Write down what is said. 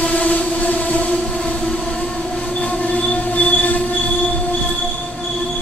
(no speech)